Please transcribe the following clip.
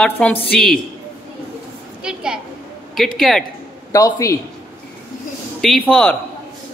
Start from C. Kit Kat. Kit Kat. Toffee. T for?